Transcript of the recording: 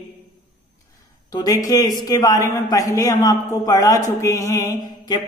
तो देखिए, इसके बारे में पहले हम आपको पढ़ा चुके हैं कि।